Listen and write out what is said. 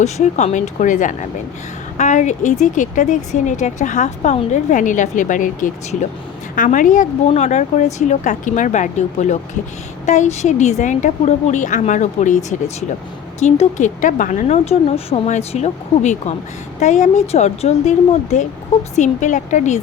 অবশ্যই কমেন্ট করে জানাবেন। আর এই যে কেকটা দেখছেন, এটা একটা হাফ পাউন্ডের ভ্যানিলা ফ্লেভারের কেক ছিল। আমারই এক বোন অর্ডার করেছিল কাকিমার বার্থডে উপলক্ষে, তাই সে ডিজাইনটা পুরোপুরি আমার ওপরেই ছেড়েছিল। কিন্তু কেকটা বানানোর জন্য সময় ছিল খুবই কম, তাই আমি চটজলদির মধ্যে খুব সিম্পল একটা।